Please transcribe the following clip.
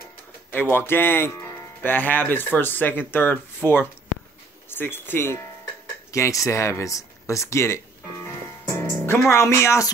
AWOL Gang. Bad Habits, first, second, third, fourth, 16th. Gangsta Habits. Let's get it. Come around me, I